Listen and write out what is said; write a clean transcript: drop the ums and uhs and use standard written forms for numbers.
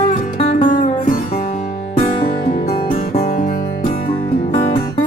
(no speech)